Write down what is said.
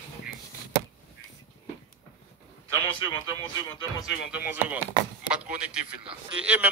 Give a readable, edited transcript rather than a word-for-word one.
Tann mwen yon segonn, tann mwen yon segonn, tann mwen yon segonn, tann mwen yon segonn. M pa t konekte fil la. E menm.